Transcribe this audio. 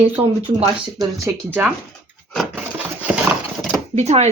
En son bütün başlıkları çekeceğim. Bir tane.